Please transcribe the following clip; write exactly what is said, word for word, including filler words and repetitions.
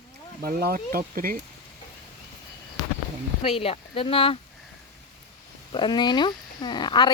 വെള്ളാട്ടോപ്പിരി. അറിയില്ല. ഇതെന്നാ എന്നേനു?